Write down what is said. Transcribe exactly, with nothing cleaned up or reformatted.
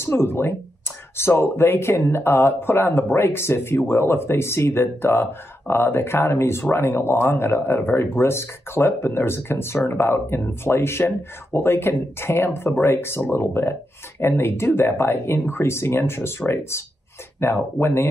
Smoothly. So they can uh, put on the brakes, if you will, if they see that uh, uh, the economy is running along at a, at a very brisk clip and there's a concern about inflation. Well, they can tamp the brakes a little bit. And they do that by increasing interest rates. Now, when the